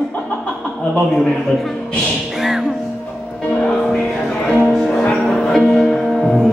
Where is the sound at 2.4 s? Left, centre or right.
Centre.